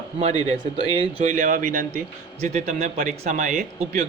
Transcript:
મળી રહેશે. તો એ જોઈ લેવા વિનંતી, જેથી તમને પરીક્ષામાં એ ઉપયોગી.